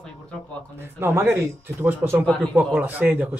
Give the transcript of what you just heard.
Purtroppo a condensazione. No, magari se tu vuoi spostare un po' più qua con la sedia, così.